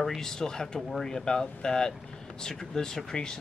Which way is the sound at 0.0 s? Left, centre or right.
Centre.